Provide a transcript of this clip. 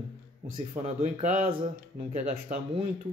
um sifonador em casa, não quer gastar muito.